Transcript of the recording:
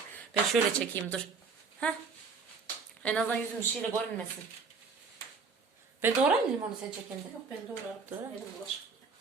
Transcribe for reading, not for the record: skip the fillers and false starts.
Ben şöyle çekeyim dur. Heh. En azından yüzüm şeyle görünmesin. Ben doğrayayım limonu sen çekende. Yok, ben doğrarım. Doğru. Elim bulaşık.